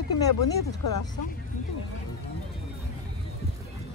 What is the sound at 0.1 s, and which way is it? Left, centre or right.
Speech, left.